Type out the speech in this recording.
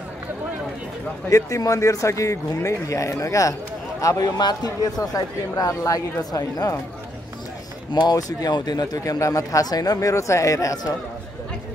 यति मन्दिर छ कि घुम्नै भ्याएन क्या। अब यो माथि के छ, सायद क्यामेराहरू लागेको छ हैन। म आउँछु कि आउँदैन त्यो क्यामेरामा थाहा छैन, मेरो चाहिँ आइरहेछ।